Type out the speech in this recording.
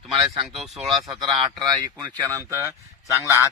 तुम्हाला सांगतो, 16, 17, 18, 19च्या नंतर चांगला.